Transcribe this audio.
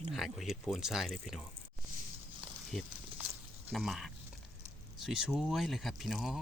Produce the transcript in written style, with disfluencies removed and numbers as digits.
หายกว่าเห็ดโพนทรายเลยพี่น้อง เห็ด น้ำหมาก สวยๆเลยครับพี่น้อ